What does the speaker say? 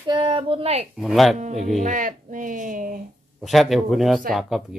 Ke Moonlight. Moonlight iki. Moonlight nih. Roset ya ubunnya cakep iki.